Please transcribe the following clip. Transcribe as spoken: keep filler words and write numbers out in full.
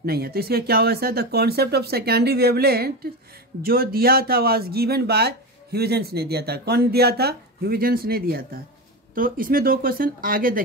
नहीं है। तो इसका क्या हुआ sir, the concept of secondary wavelength जो दिया था was given by Huygens ने दिया था। कौन दिया था? ह्यूजेंस ने दिया था। तो इसमें दो क्वेश्चन आगे।